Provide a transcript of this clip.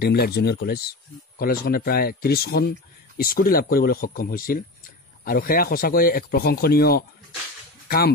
Dreamlight junior college. কলেজখনে প্ৰায় 30খন scooty লাভ কৰিবলৈ সক্ষম হৈছিল আৰু সেয়া সঁচাকৈয়ে এক প্ৰশংসনীয় কাম।